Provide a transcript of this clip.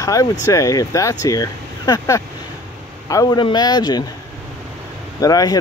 I would say if that's here, I would imagine that I hit